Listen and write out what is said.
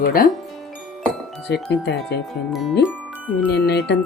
కూడా చట్నీ తయారు అయిపోయిందండి. ఇవి నేను నైట్ అంతా.